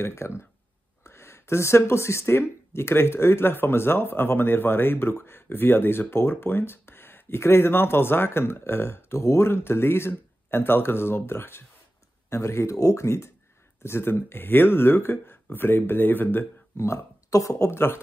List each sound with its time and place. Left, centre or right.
0.0 s speech: left
12.3 s speech: left
16.7 s speech: left
17.6 s speech: left